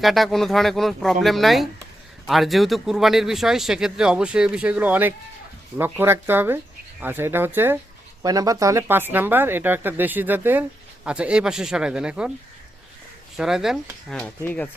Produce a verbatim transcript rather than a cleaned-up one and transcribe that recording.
কাটা কোনো ধরনের কোনো প্রবলেম নাই। আর যেহেতু কুরবানির বিষয়, সেক্ষেত্রে অবশ্যই এই বিষয়গুলো অনেক লক্ষ্য রাখতে হবে। আচ্ছা, এটা হচ্ছে কয় নাম্বার তাহলে? পাঁচ নাম্বার। এটা একটা দেশি জাতের। আচ্ছা, এই পাশে সরাই দেন, এখন সরাই দেন। হ্যাঁ, ঠিক আছে।